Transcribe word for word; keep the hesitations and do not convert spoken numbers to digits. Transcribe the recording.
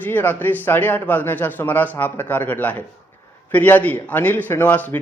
रात्री साडेआठ वाजण्याच्या सुमारास हा प्रकार घडला आहे. फिर्यादी अनिल श्रीनिवास.